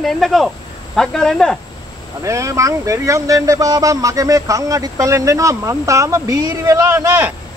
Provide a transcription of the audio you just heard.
එන්නකෝ. ටක් ගාලා එන්න. අනේ මං බෙරිහන් දෙන්න එපා බං. මගේ මේ කන් අඩිත් පැලෙන්න එනවා. මං තාම බීරි වෙලා නෑ.